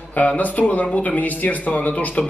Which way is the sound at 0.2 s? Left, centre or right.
Left.